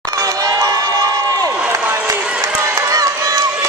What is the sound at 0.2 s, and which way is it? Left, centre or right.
Crowd, right.